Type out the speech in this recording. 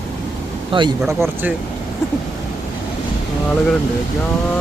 ആ ഇവിടെ കുറച്ച് ആളുകളുണ്ട്.